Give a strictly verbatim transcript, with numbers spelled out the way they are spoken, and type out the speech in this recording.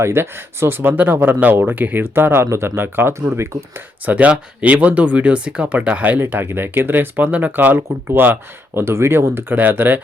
ಇದೆ. ಸೊ ಸ್ಪಂದನ ಅವರನ್ನ ಹೊರಗೆ ಇರ್ತಾರಾ ಅನ್ನೋದನ್ನ ಕಾದು ನೋಡಬೇಕು. ಸದ್ಯ ಈ ಒಂದು ವಿಡಿಯೋ ಸಿಕ್ಕಾಪಟ್ಟೆ ಹೈಲೈಟ್ ಆಗಿದೆ. ಯಾಕೆಂದ್ರೆ ಸ್ಪಂದನ ಕಾಲು ಕುಂಟುವ ಒಂದು ವಿಡಿಯೋ ಒಂದು ಕಡೆ ಆದರೆ.